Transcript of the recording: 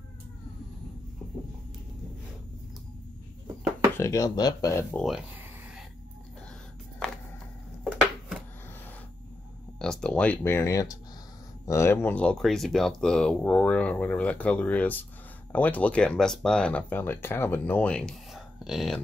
Check out that bad boy. That's the white variant. Everyone's all crazy about the Aurora or whatever that color is. I went to look at it in Best Buy and I found it kind of annoying. And